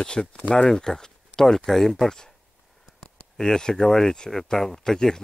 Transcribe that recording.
Значит, на рынках только импорт. Если говорить, это в таких